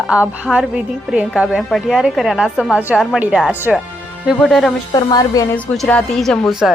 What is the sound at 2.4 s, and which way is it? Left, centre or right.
Speech, centre.